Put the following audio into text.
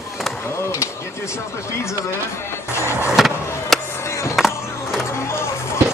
Oh, get yourself a pizza, man.